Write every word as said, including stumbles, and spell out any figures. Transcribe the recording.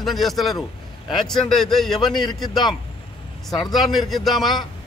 చేస్తలేరు. యాక్సిడెంట్ అయితే ఎవరిని ఇరికిద్దాం, సర్దార్ని ఇరికిద్దామా?